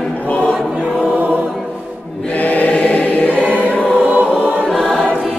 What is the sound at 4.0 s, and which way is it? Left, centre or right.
Choir, right.